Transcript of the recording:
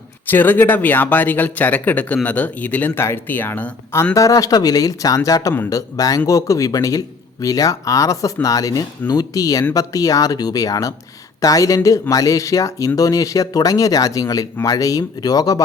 ചെറുകിട വ്യാപാരികൾ ചരക്കെടുക്കുന്നത് ഇതിലും താഴ്ത്തിയാണ്. അന്താരാഷ്ട്ര വിലയിൽ ചാഞ്ചാട്ടമുണ്ട്. ബാങ്കോക്ക് വിപണിയിൽ വില RSS 4-ന് 186 രൂപയാണ്. തായ്ലൻഡ്, മലേഷ്യ, ഇന്തോനേഷ്യ തുടങ്ങിയ രാജ്യങ്ങളിൽ മഴയും രോഗബാധ.